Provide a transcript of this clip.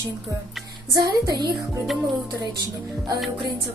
Жінкою. Взагалі-то їх придумали у Туреччині, але українці.